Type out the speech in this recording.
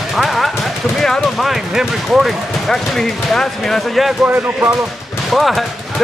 To me, I don't mind him recording. Actually, he asked me, and I said, yeah, go ahead, no problem. But